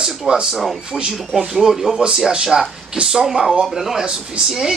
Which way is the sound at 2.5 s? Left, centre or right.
Right.